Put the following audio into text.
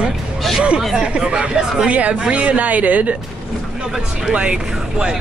We have reunited like, what,